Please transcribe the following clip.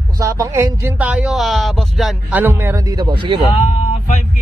Usapang engine tayo, Boss Jan. Anong meron dito, boss? Sige po. 5K.